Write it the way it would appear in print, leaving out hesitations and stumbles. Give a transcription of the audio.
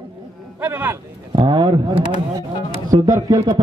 और सुंदर खेल का।